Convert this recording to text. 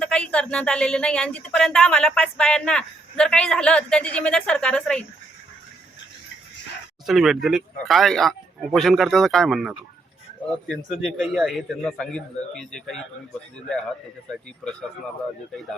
काही करण्यात आलेले नाही आणि जिथपर्यंत आम्हाला पाच बायांना जर काही झालं तर त्यांची जिम्मेदार सरकारच राहील. स्थळी भेट दिली, काय उपोषणकर्त्याचं काय म्हणणं आहे? त्यांचं जे काही आहे, त्यांना सांगितलं की जे काही तुम्ही बसलेले आहात त्याच्यासाठी प्रशासनाला जे काही 10